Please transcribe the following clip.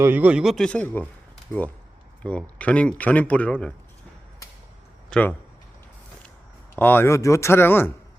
이것도 있어요. 이거 견인볼이라고 그래. 요 차량은.